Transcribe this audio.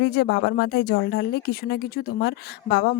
যে বাবার মাথায় জল ঢাললে কিছু না কিছু তোমার বাবা।